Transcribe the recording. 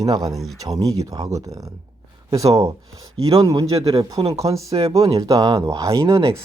지나가는 이 점이기도 하거든. 그래서 이런 문제들의 푸는 컨셉은 일단 y는 x.